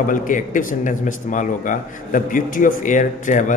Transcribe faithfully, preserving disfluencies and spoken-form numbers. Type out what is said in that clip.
बल्कि active sentence में इस्तेमाल होगा। The beauty of air travel.